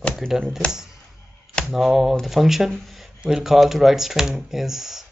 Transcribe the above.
Okay, done with this. Now the function we'll call to write string is